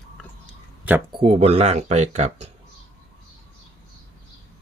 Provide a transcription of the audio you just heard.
จับคู่บนล่างไปกับ